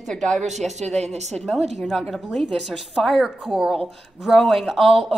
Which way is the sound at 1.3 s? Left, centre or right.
Centre.